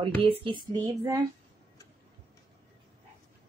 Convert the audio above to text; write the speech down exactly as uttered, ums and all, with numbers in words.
और ये इसकी स्लीव्स हैं।